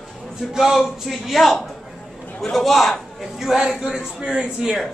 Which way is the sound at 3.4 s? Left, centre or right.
Centre.